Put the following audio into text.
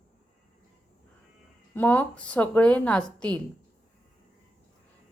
मग सगळे नाचतील.